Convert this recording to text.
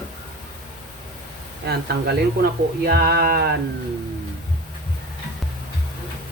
Yan, tanggalin ko na po yan.